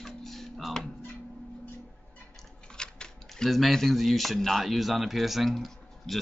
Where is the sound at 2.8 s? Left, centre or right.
Centre.